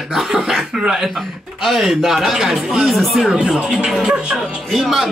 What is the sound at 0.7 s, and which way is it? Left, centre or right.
Speech, centre.